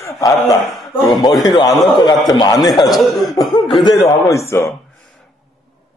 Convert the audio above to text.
아따, 그거 머리로 안 올 것 같으면 안 해야죠. 그대로 하고 있어.